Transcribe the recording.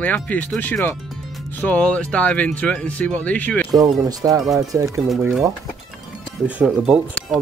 The happiest, does she not? So let's dive into it and see what the issue is. So we're going to start by taking the wheel off, loosen up the bolts.